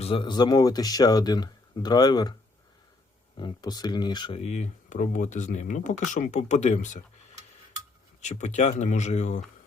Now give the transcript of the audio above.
Замовити ще один драйвер, от, посильніше, і пробувати з ним. Ну, поки що ми подивимося, чи потягне, може, його.